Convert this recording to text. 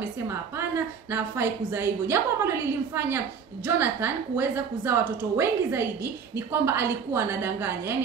Amesema hapana na hafai kuzaa hivyo. Jambo ambalo lilimfanya Jonathan kuweza kuzaa watoto wengi zaidi ni kwamba alikuwa anadanganya, yani.